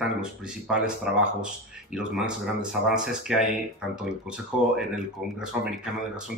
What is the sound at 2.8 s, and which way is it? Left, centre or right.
Speech, centre.